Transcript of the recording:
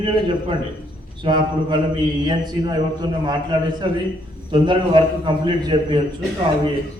చెప్పండి. సో అప్పుడు మళ్ళీ మీ ఈఎన్సీనో ఎవరితోనో మాట్లాడేసి అవి తొందరగా వర్క్ కంప్లీట్ చేపించచ్చు. సో అవి.